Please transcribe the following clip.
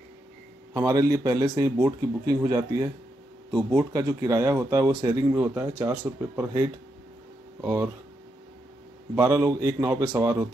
हमारे लिए पहले से ही बोट की बुकिंग हो जाती है। तो बोट का जो किराया होता है वो शेयरिंग में होता है, 400 रुपये पर हेड, और 12 लोग एक नाव पे सवार होते।